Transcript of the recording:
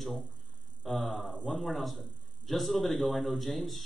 One more announcement. Just a little bit ago, I know James.